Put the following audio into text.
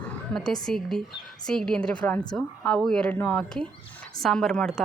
ಮತ್ತು ಸೀಗಡಿ, ಸೀಗಡಿ ಅಂದರೆ ಫ್ರಾನ್ಸು, ಅವು ಎರಡನ್ನೂ ಹಾಕಿ ಸಾಂಬಾರು ಮಾಡ್ತಾ.